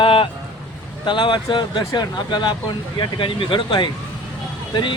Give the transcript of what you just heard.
तलावाचं दर्शन आपल्याला आपण या ठिकाणी मी घडवतो आहे. तरी.